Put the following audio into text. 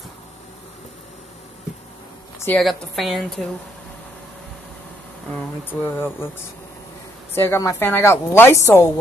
See, I got the fan too. Oh, that's how it looks. See, I got my fan. I got Lysol.